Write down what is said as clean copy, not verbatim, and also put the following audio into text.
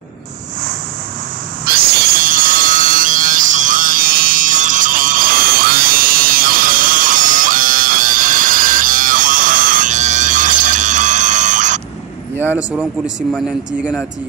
Yala soron ku di simma nanti i ga na ti